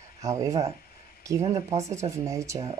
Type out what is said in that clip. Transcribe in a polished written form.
However, given the positive nature